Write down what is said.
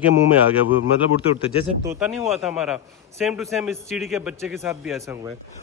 के मुंह में आ गया वो, मतलब उड़ते उड़ते, जैसे तोता नहीं हुआ था हमारा, same to same इस चिड़ी के बच्चे के साथ भी ऐसा हुआ है।